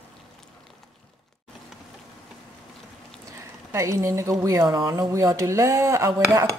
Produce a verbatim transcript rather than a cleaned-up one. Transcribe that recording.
ไอ้นี่นี่ก็เวียวเนาะนเวียวตุเลเอาไว้ละ。